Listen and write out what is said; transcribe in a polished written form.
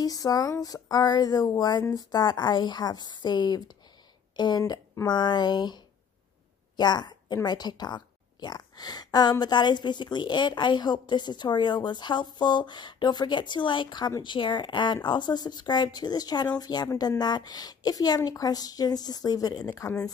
These songs are the ones that I have saved in my TikTok. Yeah. But that is basically it. I hope this tutorial was helpful. Don't forget to like, comment, share, and also subscribe to this channel if you haven't done that. If you have any questions, just leave it in the comments.